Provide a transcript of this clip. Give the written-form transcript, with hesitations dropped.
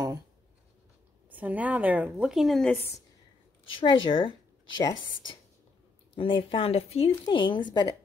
So now they're looking in this treasure chest, and they found a few things, but